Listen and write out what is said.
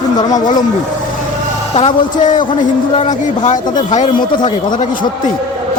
ধর্মাবলম্বী, তারা বলছে ওখানে হিন্দুরা নাকি তাদের ভাইয়ের মতো থাকে, কথাটা কি সত্যি?